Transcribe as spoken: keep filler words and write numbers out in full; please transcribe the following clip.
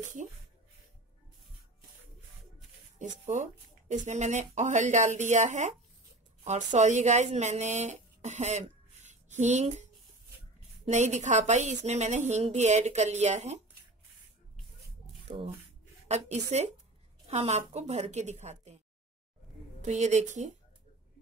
देखिए इसको, इसमें मैंने ऑयल डाल दिया है। और सॉरी गाइस, मैंने हींग नहीं दिखा पाई, इसमें मैंने हींग भी ऐड कर लिया है। तो अब इसे हम आपको भर के दिखाते हैं। तो ये देखिए।